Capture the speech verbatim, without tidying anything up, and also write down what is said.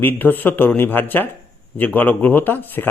বিদ্ধস্য তরুণী ভার্যার যে গলগ্রহতা সেখানে।